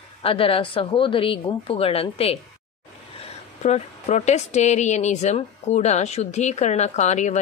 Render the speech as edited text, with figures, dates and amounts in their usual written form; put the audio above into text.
ಅದರ ಸಹೋದರಿ ಗುಂಪುಗಳಂತೆ ಪ್ರೊಟೆಸ್ಟೇರಿಯನಿಸಂ ಕೂಡ ಶುದ್ಧೀಕರಣ ಕಾರ್ಯವನ್ನು.